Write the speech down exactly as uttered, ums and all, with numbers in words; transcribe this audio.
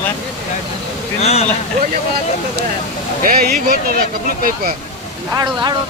ಏ, ಈಗ ಹೋಗ್ತದ ಕಬ್ಬಣ ಪೈಪ. ಆಡು ಆಡು.